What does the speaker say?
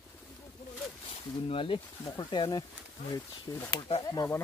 गुबुन नङालै मखलथायानो मखलथा। माबाना।